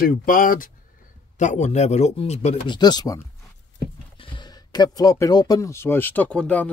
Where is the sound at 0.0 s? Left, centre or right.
Left; by 3.2 s centre.